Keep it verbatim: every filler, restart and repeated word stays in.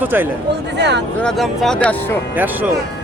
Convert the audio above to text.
চাইলেন? জোড়া দাম চাও দেড়শো। দেড়শো।